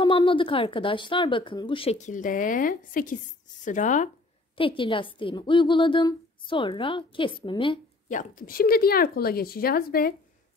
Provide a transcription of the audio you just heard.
Tamamladık arkadaşlar. Bakın bu şekilde 8 sıra tekli lastiğimi uyguladım. Sonra kesmemi yaptım. Şimdi diğer kola geçeceğiz ve